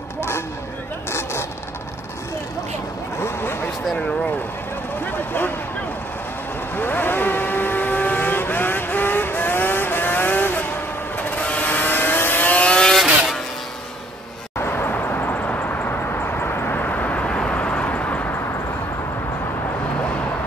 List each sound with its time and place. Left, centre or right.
3.2 s a sound: left
5.0 s speech: left
6.8 s vehicle: left
12.9 s vehicle: centre
14.6 s vehicle: left
18.3 s vehicle: left